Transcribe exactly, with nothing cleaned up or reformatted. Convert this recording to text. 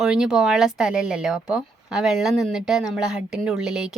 ഒഴിഞ്ഞു പോകാനുള്ള സ്ഥലമില്ലല്ലോ. അപ്പോൾ ആ വെള്ളം നിന്നിട്ട് നമ്മൾ ഹട്ടിന്റെ ഉള്ളിലേക്ക്.